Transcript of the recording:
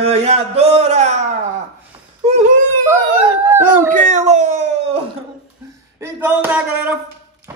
Ganhadora! Uhul! 1 quilo! Então, né, galera?